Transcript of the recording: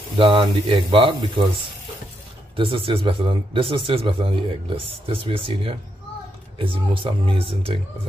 than the egg bag because this is tastes better than the egg. This we see here is the most amazing thing.